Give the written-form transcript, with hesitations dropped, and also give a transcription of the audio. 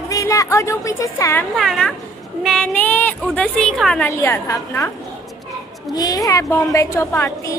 Grill है। और जो पीछे सैम था ना, मैंने उधर से ही खाना लिया था अपना। ये है बॉम्बे चौपाटी।